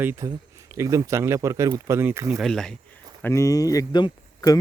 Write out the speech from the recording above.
इथं एकदम चांगल्या प्रकारे उत्पादन इथं निघालेलं आहे आणि एकदम कमी.